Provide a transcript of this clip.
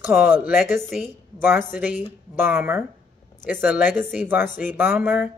Called Legacy Varsity Bomber. It's a Legacy Varsity Bomber.